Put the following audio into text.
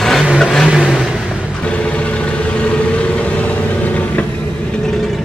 (no speech)